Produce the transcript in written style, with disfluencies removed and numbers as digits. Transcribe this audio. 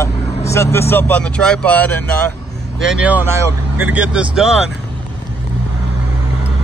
Set this up on the tripod, and Danielle and I are gonna get this done.